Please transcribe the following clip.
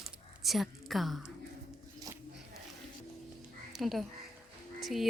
ചക്ക. കണ്ടോ? ചീര.